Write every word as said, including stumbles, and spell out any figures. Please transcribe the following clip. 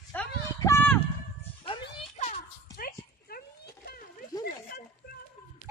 Dominika! Dominika! Weź, Dominika! Weź.